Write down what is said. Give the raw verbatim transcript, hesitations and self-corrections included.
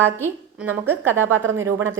ബാക്കി നമുക്ക് കഥാപാത്ര നിരൂപണത്തിൽ.